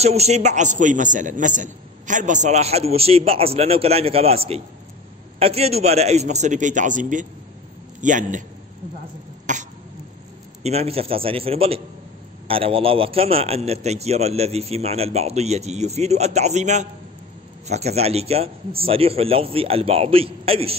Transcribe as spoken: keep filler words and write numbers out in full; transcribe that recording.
وشەی بەعض خۆی مثلا مثلا هەر بە سەراحەت وشەی بەعض لەناو کەلامێکە باس کەی، ئەکرێ دووبارە ئەویش مەقسەدی پێی تعظیم بێ یان نە؟ أه. إمامي تفتازاني فرمي بەڵێ. أرى والله وكما أن التنكير الذي في معنى البعضية يفيد التعظيم فكذلك صريح لفظ البعضي أويش.